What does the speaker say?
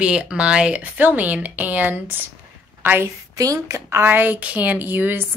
Be my filming, and I think I can use